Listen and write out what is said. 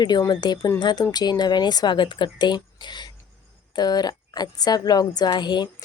व्हिडिओमध्ये पुन्हा तुमचे नव्याने स्वागत करते. तर आजचा ब्लॉग जो आहे.